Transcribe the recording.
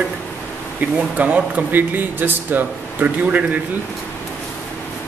It won't come out completely, just protrude it a little.